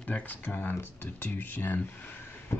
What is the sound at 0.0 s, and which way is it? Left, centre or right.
Speech, left.